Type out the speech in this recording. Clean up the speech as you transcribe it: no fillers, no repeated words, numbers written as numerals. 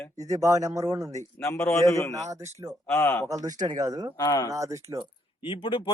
ఇది బాగా నెంబర్ 1 ఉంది. నెంబర్ 1 ఉంది. నా దృష్టిలో, ఒకళ్ళ దృష్టి అని కాదు, నా దృష్టిలో. ఇప్పుడు.